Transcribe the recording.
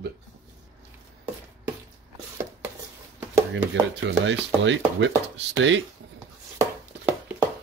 We're going to get it to a nice light whipped state.